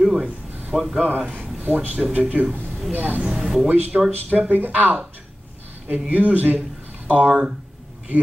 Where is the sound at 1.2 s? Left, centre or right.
Right.